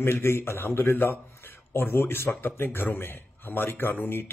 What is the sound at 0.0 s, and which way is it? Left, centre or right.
A man's voice, left.